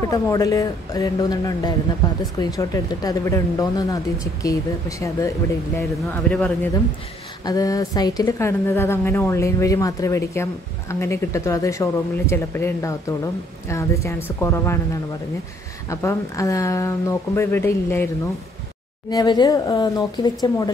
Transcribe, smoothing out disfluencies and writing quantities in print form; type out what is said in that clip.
Model രണ്ട് മൂന്നെണ്ണം ഉണ്ടായിരുന്നു. അപ്പോൾ അത് സ്ക്രീൻഷോട്ട് എടുത്തിട്ട് അതിവിടെ ഉണ്ടോയെന്നൊന്ന് ആദ്യം ചെക്ക് ചെയ്ത്, പക്ഷേ അത് ഇവിടെ ഇല്ലായിരുന്നു. അവർ പറഞ്ഞതും അത് സൈറ്റിൽ കാണുന്നത് അതങ്ങനെ ഓൺലൈൻ വഴി മാത്രമേ മേടിക്കാം, അങ്ങനെ കിട്ടത്തുള്ളൂ, അത് ഷോറൂമിൽ ചിലപ്പോഴേ ഉണ്ടാകത്തുള്ളൂ, അത് ചാൻസ് കുറവാണെന്നാണ് പറഞ്ഞ്. അപ്പം അത് നോക്കുമ്പോൾ ഇവിടെ ഇല്ലായിരുന്നു. പിന്നെ അവർ നോക്കി വെച്ച മോഡൽ.